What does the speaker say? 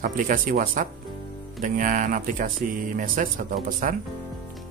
Aplikasi WhatsApp dengan aplikasi message atau pesan.